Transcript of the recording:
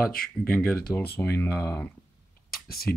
You can get it also in CD.